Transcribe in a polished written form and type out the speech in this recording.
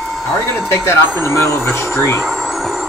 How are you going to take that off in the middle of the street?